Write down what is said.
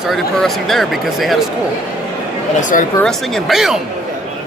Started pro wrestling there because they had a school. And I started pro wrestling and bam!